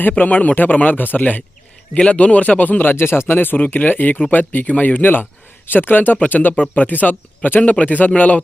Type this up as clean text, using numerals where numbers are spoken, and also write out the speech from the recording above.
हे प्रमाण मोठ्या प्रमाणात घसरले आहे. गेल्या 2 वर्षापासून राज्य शासनाने सुरू केलेल्या 1 रुपयात पीक विमा योजनेला शेतकऱ्यांचा प्रचंड प्रतिसाद मिळाला होता.